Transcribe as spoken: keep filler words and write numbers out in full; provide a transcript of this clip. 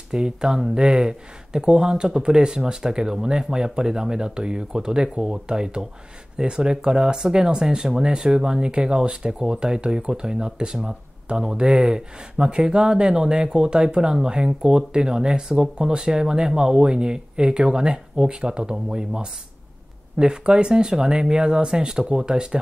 ていたんで、で後半ちょっとプレーしましたけどもね、まあ、やっぱりダメだということで交代と。でそれから菅野選手もね、終盤に怪我をして交代ということになってしまったので、まあ、怪我でのね、交代プランの変更っていうのはね、すごくこの試合はね、まあ、大いに影響がね、大きかったと思います。で、深井選手がね、宮澤選手と交代して